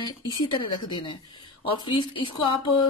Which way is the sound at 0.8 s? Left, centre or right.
Centre.